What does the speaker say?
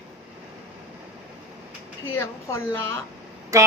เพียงคนละ